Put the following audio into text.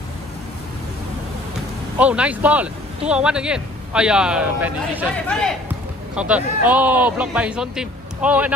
Oh, nice ball. 2-on-1 again. Oh yeah, bad decision. Counter. Oh, blocked by his own team. Oh, and